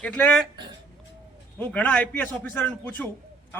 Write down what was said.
એટલે હું ઘણા આઈપીએસ ઓફિસરને પૂછું.